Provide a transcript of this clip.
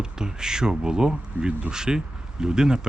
Тобто, що було від душі, людина.